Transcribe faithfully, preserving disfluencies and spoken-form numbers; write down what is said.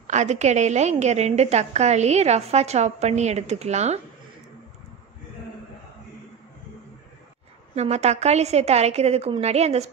அதுக்கிடையில் இங்கே ரெண்டு தக்காளி ரஃப்பாக சாப் பண்ணி எடுத்துக்கலாம். நம்ம தக்காளி சேர்த்து அரைக்கிறதுக்கு முன்னாடி அந்த